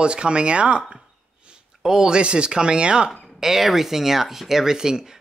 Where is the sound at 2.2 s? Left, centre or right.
Right.